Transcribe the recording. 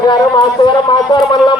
గారు మాచవరం మండలం.